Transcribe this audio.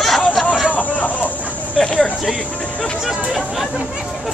No, no, no, no. Here, Gene.